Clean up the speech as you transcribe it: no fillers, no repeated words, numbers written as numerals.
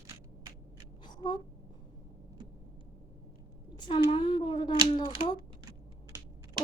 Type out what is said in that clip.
Hop. Tamam, buradan da hop.